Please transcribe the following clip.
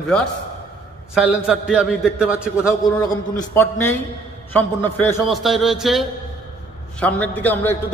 Viewers, সাইলেন্সারটি আমি দেখতে পাচ্ছি কোথাও কোনো রকম কোনো স্পট নেই, সম্পূর্ণ ফ্রেশ অবস্থায় রয়েছে। সামনের দিকে আমরা একটু।